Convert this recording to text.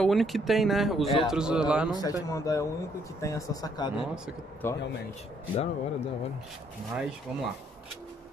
O único que tem, né? Os outros lá não tem. O sétimo andar é o único que tem essa sacada. Nossa, que top. Realmente. Da hora, da hora. Mas, vamos lá.